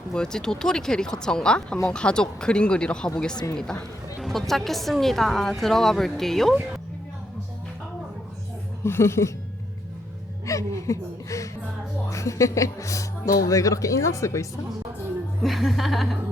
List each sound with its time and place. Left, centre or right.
0.1 s speech: centre
8.8 s speech: left
10.4 s speech: left
15.4 s speech: centre